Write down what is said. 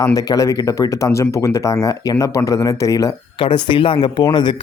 அந்த கிழவி கிட்ட போயிட்டு தஞ்சம் புகுந்துட்டாங்க. என்ன பண்ணுறதுன்னு தெரியல. கடைசியில் அங்கே போனதுக்கு.